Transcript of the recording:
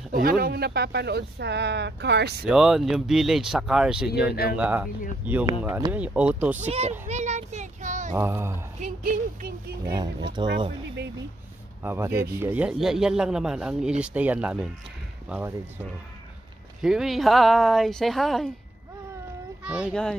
Kung ano ang napapanood sa Cars. Yon, yung village sa Cars, yun, yung ano yun, yung auto sick. Ah, King, King, King, King, King. Yan, ito. Properly, baby. Kapatid, yan lang naman ang inistayan namin. Mga kapatid, so here we hi, say hi. Hi guys.